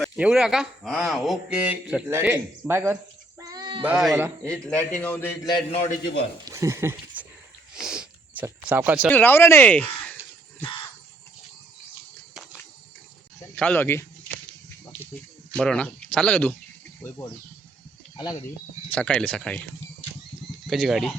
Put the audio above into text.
येऊ रे काका. हा, okay. Lighting. Bye कर. Bye. It lighting of it light not reachable. चल, सावकाश चल. राव राणे चाल बाकी बरोबर ना? चालला का तू? आला कधी? सकाळी सकाळी. कधी गाडी?